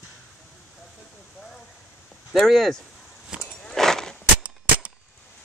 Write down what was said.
There he is.